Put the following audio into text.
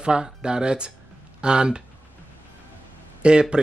Direct and A.